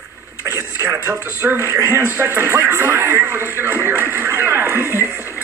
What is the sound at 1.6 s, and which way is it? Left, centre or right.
Speech, right.